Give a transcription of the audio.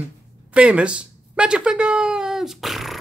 Famous Magic Fingers!